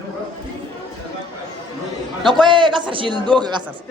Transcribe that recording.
नको ए, घसरशील दोघं घसर.